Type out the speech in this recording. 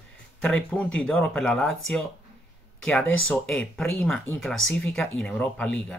3 punti d'oro per la Lazio, che adesso è prima in classifica in Europa League.